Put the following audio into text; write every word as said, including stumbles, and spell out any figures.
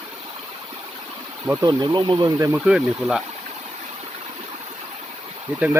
บ่ต้นอยากลงมาเบิ่งแต่เมื่อคืนนี่พุ่นละ เฮ็ดจังได